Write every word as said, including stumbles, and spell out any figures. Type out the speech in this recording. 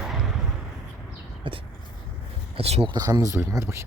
Hadi. Hadi soğukta karnınızı doyurun. Hadi bakayım.